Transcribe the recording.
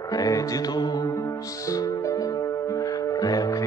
Reditus.